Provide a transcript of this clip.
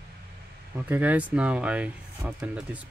Okay guys, now I open the display.